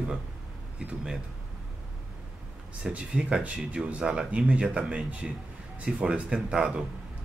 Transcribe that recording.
E do medo. Certifica-te de usá-la imediatamente se fores tentado.